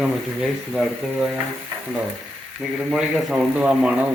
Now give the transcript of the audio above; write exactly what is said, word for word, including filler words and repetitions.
പറ്റും ഗൈസ്. ഇത് അടുത്തത് ഞാൻ ഉണ്ടോ, ഇത് ഇടുമ്പോഴേക്ക് സൗണ്ടും ആ മണവും.